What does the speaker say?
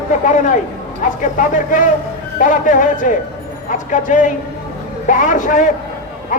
পারে নাই, আজকে তাদেরকেও পালাতে হয়েছে। আজকে যেই বাহার সাহেব।